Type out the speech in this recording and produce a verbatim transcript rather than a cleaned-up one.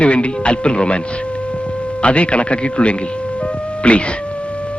വേണ്ടി അല്പം റൊമാൻസ് അതേ കണക്കാക്കിയിട്ടുള്ളെങ്കിൽ പ്ലീസ്.